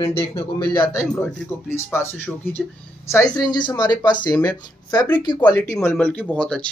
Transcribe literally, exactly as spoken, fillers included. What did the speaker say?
देखने को मिल जाता है। एम्ब्रॉयडरी को प्लीज पास से शो कीजिए। साइज रेंजेस हमारे पास सेम है। फैब्रिक की क्वालिटी मलमल की बहुत अच्छी।